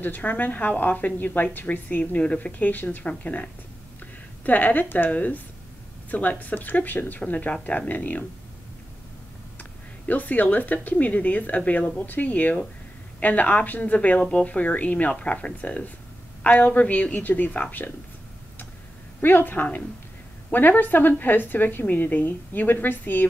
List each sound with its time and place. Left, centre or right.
0.0 s a woman's voice: left
4.5 s a woman's voice: left
9.6 s a woman's voice: left
19.2 s a woman's voice: left